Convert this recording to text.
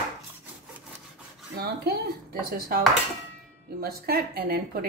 Okay, this is how you must cut and then put